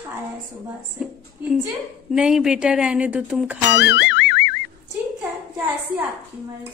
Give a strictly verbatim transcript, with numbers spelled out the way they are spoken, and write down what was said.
खाया है सुबह से। लीजिए। नहीं बेटा, रहने दो, तुम खा लो। ठीक है, जैसी आपकी मर्जी।